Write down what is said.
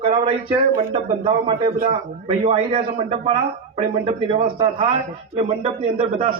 કરાવરાઈ છે. મંડપ બંધાવવા માટે બધા ભાઈઓ આવી રહ્યા છે મંડપવાળા, પણ એ મંડપની વ્યવસ્થા થાય એટલે મંડપની અંદર બધા.